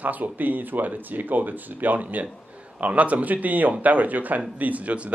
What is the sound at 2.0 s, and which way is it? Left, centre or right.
Speech, right.